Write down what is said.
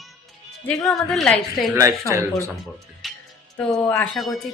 যেগুলো আমাদের lifestyle lifestyle সম্পর্কে। তো আশা করছি।